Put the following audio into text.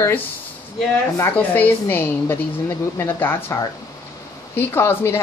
Yes. I'm not going to say his name, but he's in the group Men of God's Heart. He calls me to